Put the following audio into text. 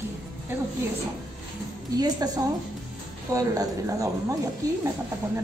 Esos pliegues son. Y estas son todo el adorno, ¿no? Y aquí me falta poner.